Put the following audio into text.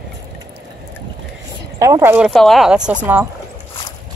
That one probably would have fell out. That's so small.